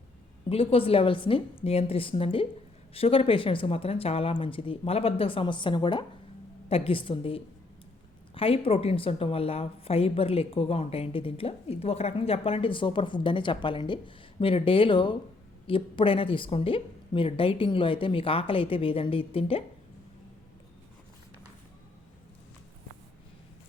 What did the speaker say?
Glucose లెవెల్స్ని నియంత్రిస్తుందండి. Sugar పేషెంట్స్కి మాత్రం చాలా మంచిది. మలబద్ధక సమస్యను కూడా తగ్గిస్తుంది. హై ప్రోటీన్స్ ఉండటం వల్ల ఫైబర్లు ఎక్కువగా ఉంటాయండి దీంట్లో. ఇది ఒక రకంగా చెప్పాలంటే ఇది సూపర్ ఫుడ్ అనే చెప్పాలండి. మీరు డేలో ఎప్పుడైనా తీసుకోండి. మీరు డైటింగ్లో అయితే మీకు ఆకలి అయితే వేదండి ఇది తింటే.